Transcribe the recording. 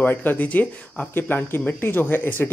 Provide कर दीजिए। आपके प्लांट की मिट्टी जो है एसिडिक।